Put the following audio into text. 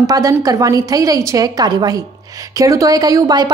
સંપાદન કરવાની થઈ રહી છે કાર્યવાહી. ખેડૂતોએ કહ્યું, બાયપાસ.